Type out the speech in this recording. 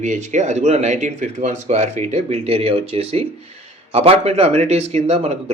BHK, అది కూడా 1951 square ఫీటే built area వచ్చేసి. అపార్ట్మెంట్లో అమ్యూనిటీస్ కింద మనకు.